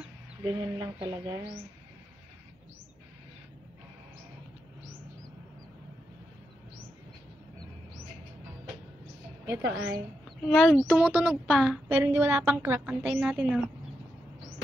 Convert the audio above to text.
Ganyan lang talaga. Ito ay Tumutunog pa, pero hindi wala pang crack. Antayin natin ah.